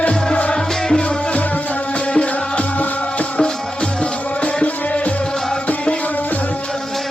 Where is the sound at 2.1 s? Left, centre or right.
Left.